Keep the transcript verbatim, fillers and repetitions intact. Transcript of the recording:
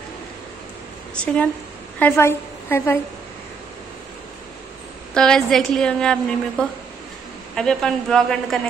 Second hi fi hi fi. तो guys देख लिए होंगे आप निमी को। अभी अपन ब्लॉग एंड करने।